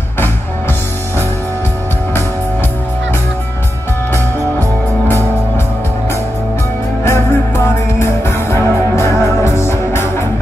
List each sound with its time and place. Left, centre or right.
7.1 s music: left